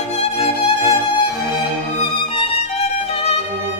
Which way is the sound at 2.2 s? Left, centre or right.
Left.